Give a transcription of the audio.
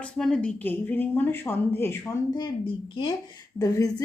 মানে দিকে, ইভিনিং মানে সন্ধে, সন্ধ্যের দিকে। দ্য